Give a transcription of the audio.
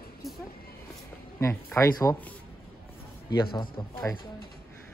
네, 다이소. 이어서 또 다이소.